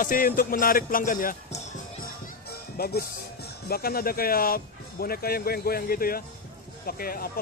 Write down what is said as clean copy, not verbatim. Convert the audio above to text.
Masih untuk menarik pelanggan ya. Bagus. Bahkan ada kayak boneka yang goyang-goyang gitu ya. Pakai apa?